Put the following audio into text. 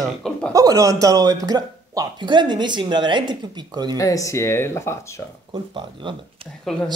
Colpani. Ma poi 99 è più grande. Qua, più grande di me sembra veramente più piccolo di me. Eh sì, è la faccia. Colpani, vabbè.